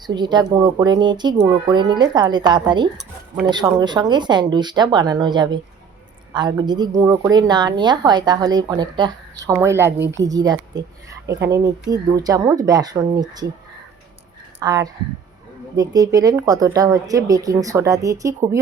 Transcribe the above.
সুজিটা গুঁড়ো করে নিয়েছি। গুঁড়ো করে নিলে তাহলে তাড়াতাড়ি মানে সঙ্গে সঙ্গে স্যান্ডউইচটা বানানো যাবে। আর যদি গুঁড়ো করে না নেওয়া হয় তাহলে অনেকটা সময় লাগবে ভিজিয়ে রাখতে। এখানে নিচ্ছি 2 চামচ বেসন নিচ্ছি। আর দেখতেই পেলেন কতটা হচ্ছে বেকিং সোডা দিয়েছি, খুবই।